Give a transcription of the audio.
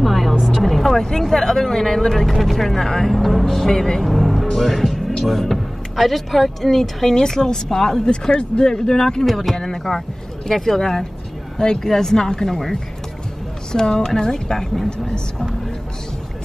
Miles. Oh, I think that other lane, I literally could have turned that way. Maybe. Where? I just parked in the tiniest little spot. Like this car's, they're not gonna be able to get in the car. Like I feel bad. Like that's not gonna work. So, and I like backing into my spots.